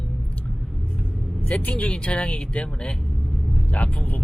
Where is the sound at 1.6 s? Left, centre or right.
Left.